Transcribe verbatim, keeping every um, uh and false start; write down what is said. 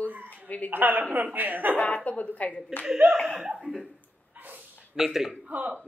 Religious. આ તો બધું ખાઈ જતી. નેત્રી. હા.